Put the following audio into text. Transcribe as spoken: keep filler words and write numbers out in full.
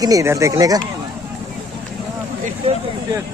कि नहीं इधर देखने का?